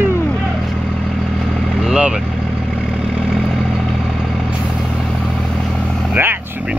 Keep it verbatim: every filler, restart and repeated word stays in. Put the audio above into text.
Love it. That should be